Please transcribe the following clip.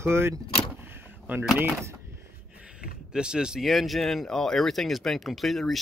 Hood underneath. This is the engine. Oh, everything has been completely